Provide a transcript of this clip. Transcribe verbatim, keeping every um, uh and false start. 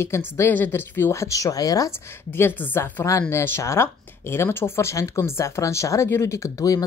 كنت déjà درت فيه واحد الشعيرات ديال الزعفران شعره. الا ما توفرش عندكم الزعفران شعره ديروا ديك الدويمه.